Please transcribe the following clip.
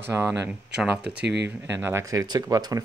On and turn off the TV, and like I said, it took about 25.